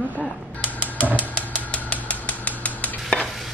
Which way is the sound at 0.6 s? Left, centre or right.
Right.